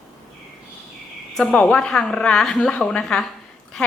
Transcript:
จะบอกว่าทางร้านเรานะคะ